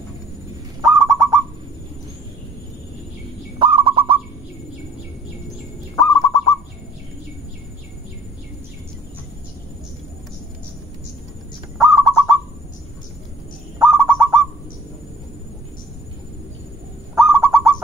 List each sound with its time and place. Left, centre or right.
0.8 s owl: centre
3.5 s bird: right
5.9 s bird: centre
11.9 s bird: centre
13.7 s owl: centre
17.1 s owl: centre